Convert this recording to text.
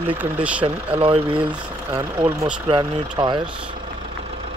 Condition alloy wheels and almost brand new tires.